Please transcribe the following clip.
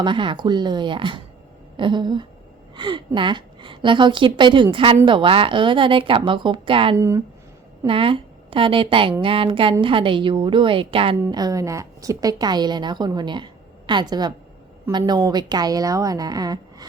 มาหาคุณเลยอะ เออ นะ แล้วเขาคิดไปถึงขั้นแบบว่า เออ ถ้าได้กลับมาคบกัน นะ ถ้าได้แต่งงานกัน ถ้าได้อยู่ด้วยกัน เออนะ คิดไปไกลเลยนะคนคนเนี้ย อาจจะแบบมโนไปไกลแล้วอะนะอ่ะ